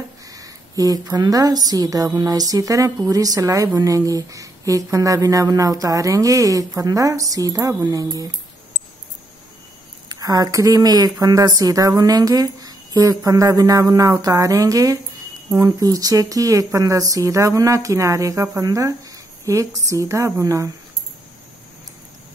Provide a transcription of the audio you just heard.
एक फंदा सीधा बुना। इसी तरह पूरी सिलाई बुनेंगे। एक फंदा बिना बुना उतारेंगे, एक फंदा सीधा बुनेंगे। आखिरी में एक फंदा सीधा बुनेंगे, एक फंदा बिना बुना उतारेंगे, ऊन पीछे की, एक फंदा सीधा बुना, किनारे का फंदा एक सीधा बुना।